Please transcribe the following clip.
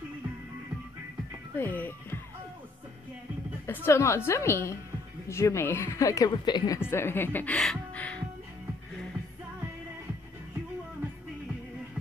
Wait. It's still not Zumi. Zumi. I keep repeating Zumi.